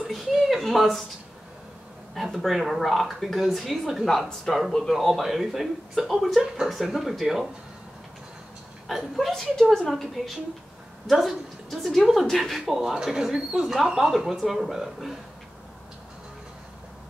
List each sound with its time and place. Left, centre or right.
0.1 s speech: centre
2.1 s a woman's voice: centre
8.8 s a woman's voice: centre